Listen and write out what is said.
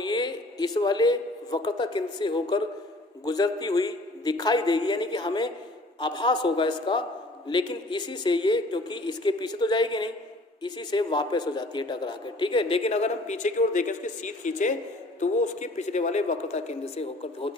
ये इस वाले वक्रता केंद्र से होकर गुजरती हुई दिखाई देगी, यानी कि हमें आभास होगा इसका, लेकिन इसी से ये, क्योंकि इसके पीछे तो जाएगी नहीं, इसी से वापस हो जाती है टकरा के, ठीक है। लेकिन अगर हम पीछे की ओर देखें, उसकी सीध खींचे, तो वो उसके पिछले वाले वक्रता केंद्र से होकर होती।